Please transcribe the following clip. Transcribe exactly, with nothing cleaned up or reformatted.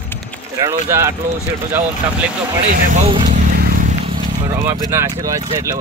રણુજા આટલું શેઠું જવું તકલીફ તો પડી છે બહુ, પણ રોમાપીરના આશીર્વાદ છે એટલે.